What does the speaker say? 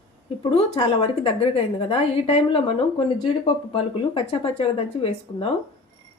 ఇప్పుడు చాలా వరకు దగ్గరగా అయింది కదా. ఈ టైంలో మనం కొన్ని జీడిపప్పు పలుకులు కచ్చాపచ్చాగా దంచి వేసుకుందాం.